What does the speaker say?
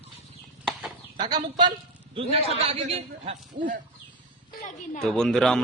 টাকা মুখপাল দুজন একসাথে আগে কি? তো বন্ধুরা।